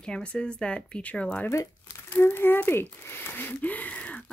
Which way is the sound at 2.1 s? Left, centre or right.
Left.